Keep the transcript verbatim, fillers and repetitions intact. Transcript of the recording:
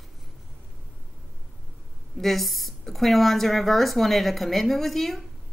This Queen of Wands in reverse wanted a commitment with you.